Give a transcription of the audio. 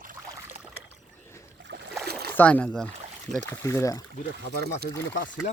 China জাল দেখতেছি যেটা। দুটো খাবার মাছের জন্য পাচ্ছিলাম।